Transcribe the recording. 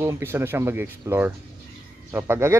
Umpisa na siyang mag-explore. So pag again,